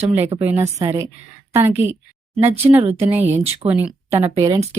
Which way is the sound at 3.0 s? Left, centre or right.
Centre.